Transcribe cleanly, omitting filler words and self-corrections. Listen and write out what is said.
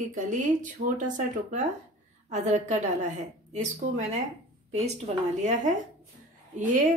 कली, छोटा सा टुकड़ा अदरक का डाला है। इसको मैंने पेस्ट बना लिया है। ये।